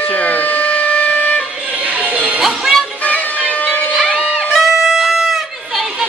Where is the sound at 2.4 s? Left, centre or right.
Centre.